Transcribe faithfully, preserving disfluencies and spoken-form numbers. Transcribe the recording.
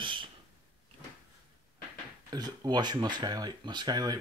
Is washing my skylight. My skylight.